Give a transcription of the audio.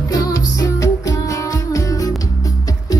Kau suka.